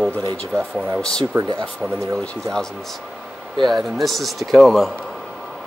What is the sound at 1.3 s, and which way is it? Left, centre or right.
Speech, right.